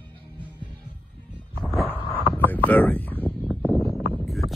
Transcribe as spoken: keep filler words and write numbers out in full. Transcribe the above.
A very good.